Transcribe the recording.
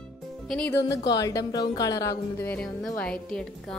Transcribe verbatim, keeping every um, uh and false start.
ഇനി ഇതൊന്ന് golden brown കളറാകുന്നത് വരെ ഒന്ന് വഴറ്റിയെടുക്കാം.